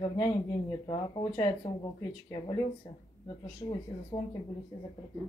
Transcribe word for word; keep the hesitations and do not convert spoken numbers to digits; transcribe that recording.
Огня нигде нету. А получается, угол печки обвалился, затушилось, и заслонки были все закрыты.